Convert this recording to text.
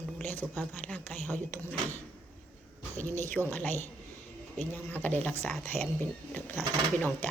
ดูแลสุขภาพว่าร่างกายเราอยู่ตรงไหน อยู่ในช่วงอะไร เป็นหยังมาก็ได้รักษาแทนเป็นรักษาแทนพี่น้องจ๋า